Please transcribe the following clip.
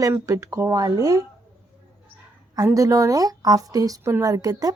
Flame పెట్టుకోవాలి. అందులోనే half tea spoon వరకు అయితే.